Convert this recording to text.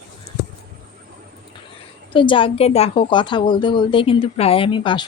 তো যাকগে দেখো, কথা বলতে বলতে কিন্তু প্রায় আমি বাসন।